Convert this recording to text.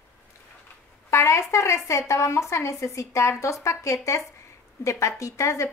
Para esta receta vamos a necesitar 2 paquetes de patitas de